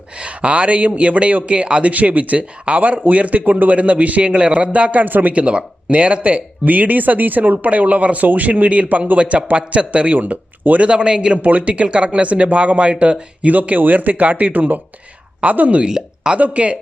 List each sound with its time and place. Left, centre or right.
0.2 s a man's voice: right
5.3 s a man's voice: right
10.2 s a man's voice: right; by 11.3 s centre
11.4 s a man's voice: right
15.9 s speech: centre
16.4 s a man's voice: right